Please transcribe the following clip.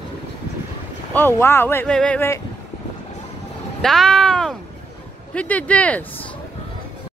Oh wow, wait, wait, wait, wait. Damn! Who did this?